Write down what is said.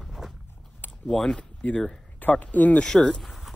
One, either tuck in the shirt.